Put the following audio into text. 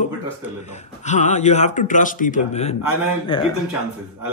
पे trust कर लेता हूँ। हाँ, you have to trust people, man. And I give them chances.